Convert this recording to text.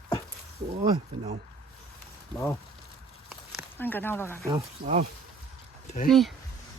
โอ้ยเป็นเอา เบา มันก็เน่าแล้วล่ะ เอาเอา นี่